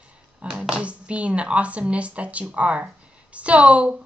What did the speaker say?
Just being the awesomeness that you are. So.